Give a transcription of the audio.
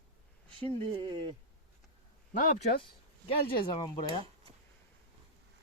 Şimdi ne yapacağız? Geleceğiz hemen buraya.